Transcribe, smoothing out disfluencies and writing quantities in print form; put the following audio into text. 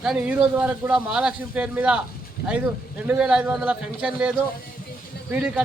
కానీ ఈ రోజు వరకు కూడా మహాలక్ష్మి పేరు మీద 2500 పెన్షన్ లేదు. బీడీ.